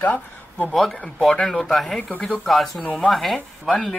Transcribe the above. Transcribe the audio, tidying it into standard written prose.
का वो बहुत इंपॉर्टेंट होता है, क्योंकि जो कार्सिनोमा है वन।